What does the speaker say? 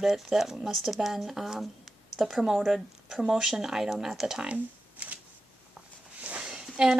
It. That must have been the promotion item at the time. And